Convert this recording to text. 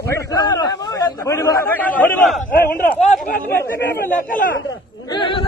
బయటికి పో, బయటికి పో. ఏయ్, ఉండరా. పెట్టి మేము లెక్కలు.